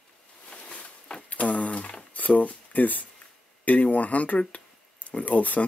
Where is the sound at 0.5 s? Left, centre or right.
Left.